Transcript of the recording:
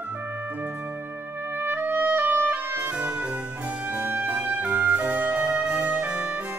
(no speech)